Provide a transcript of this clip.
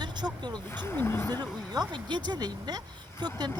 Çok yorulduğu için gündüzleri uyuyor ve geceleyin de köklerini